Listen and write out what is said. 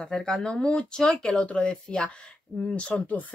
Acercando mucho y que el otro decía, son tus